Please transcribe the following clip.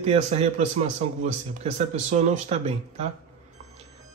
Ter essa reaproximação com você, porque essa pessoa não está bem, tá?